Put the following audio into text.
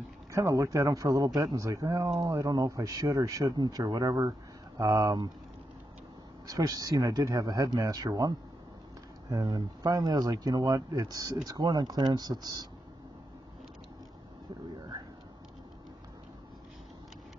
Kind of looked at them for a little bit and was like, well, I don't know if I should or shouldn't or whatever. Especially seeing I did have a Headmaster one. And then finally I was like, you know what, it's going on clearance. There we are.